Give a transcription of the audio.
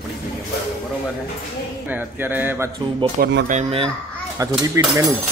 પડી ગઈ અમારે, બરોબર છે. ને અત્યારે પાછું બપોરનો ટાઈમે પાછું રિપીટ મેનુ.